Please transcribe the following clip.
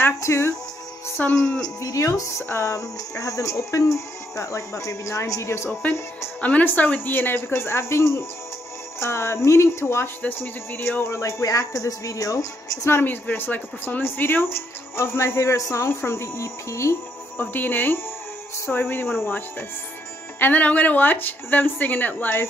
Back to some videos. I have them open. I've got like about maybe 9 videos open. I'm gonna start with DNA because I've been meaning to watch this music video or like react to this video. It's not a music video, it's like a performance video of my favorite song from the EP of DNA. So I really want to watch this. And then I'm gonna watch them singing it live.